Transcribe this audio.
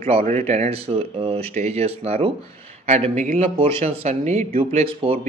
Already tenants stay చేస్తున్నారు. And మిగిలిన portions అన్నీ డ్యూప్లెక్స్ 4.